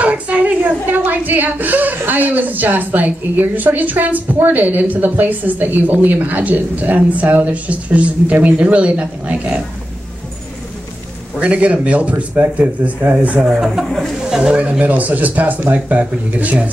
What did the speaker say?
Excited, you have no idea. I was just like, you're sort of transported into the places that you've only imagined. And so there's really nothing like it. We're going to get a male perspective. This guy's all the way in the middle, so just pass the mic back when you get a chance.